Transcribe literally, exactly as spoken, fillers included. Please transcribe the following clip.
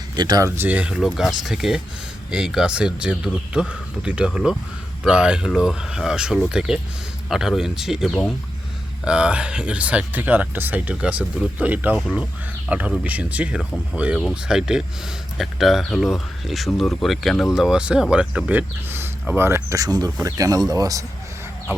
এটার যে হলো গাছ থেকে এই গাছের যে দূরত্ব প্রতিটা হলো প্রায় হলো ষোলো থেকে আঠারো ইঞ্চি এবং এর সাইড থেকে আর একটা সাইডের গাছের দূরত্ব এটাও হলো আঠারো বিশ ইঞ্চি এরকম হবে। এবং সাইডে একটা হলো এই সুন্দর করে ক্যানেল দেওয়া আছে, আবার একটা বেড, আবার একটা সুন্দর করে ক্যানেল দেওয়া আছে।